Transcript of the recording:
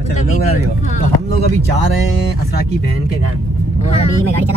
अच्छा, वीडियो बना रही हो। तो हम लोग अभी जा रहे हैं असरा की बहन के घर। और अभी मैं गाड़ी चला।